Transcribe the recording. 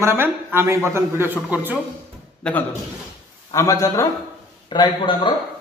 Cameraman, ଆମେ ବର୍ତ୍ତମାନ video shoot କରୁଛୁ। ଦେଖନ୍ତୁ, ଆମାଜନର ଟ୍ରାଇପଡ୍ ଆମର।